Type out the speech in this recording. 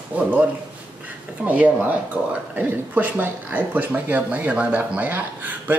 Oh Lord, look at my hairline. God, I need to push my hairline back on my hat. But